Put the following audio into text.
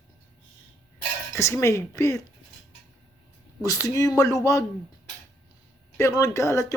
Kasi mahigpit. Gusto nyo yung maluwag. Pero nagkalat yung